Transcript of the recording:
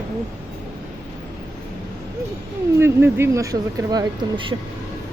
Не дивно, що закривають, тому що.